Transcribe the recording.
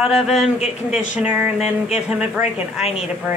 Out of him, get conditioner, and then give him a break, and I need a break.